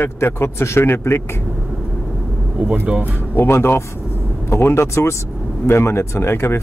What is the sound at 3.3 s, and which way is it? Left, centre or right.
Speech, left.